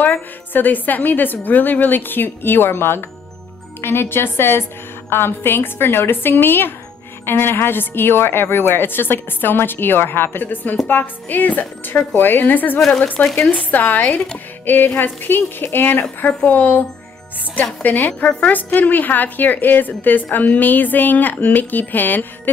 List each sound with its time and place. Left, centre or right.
0.5 s a woman's voice: left
12.7 s speech: centre
13.5 s speech: left
14.7 s a woman's voice: left
17.8 s a woman's voice: left
18.2 s speech: left
18.5 s a woman's voice: left